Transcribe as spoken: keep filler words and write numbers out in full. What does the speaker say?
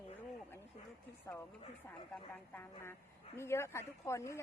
ลูก อันนี้คือลูกที่สองลูกที่สามกำลังตามมา มีเยอะค่ะทุกคนนี่。